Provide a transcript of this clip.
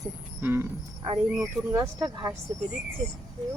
আর এই নতুন গাছটা ঘাস চেপে দিচ্ছে।